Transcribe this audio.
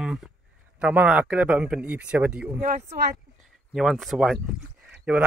Tang ba nga klet ban pyni phi sha ba dih um. Ngi wan swait. Ngi wan swait. Ïa wan.